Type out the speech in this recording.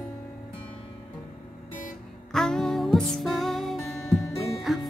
I was 5 when I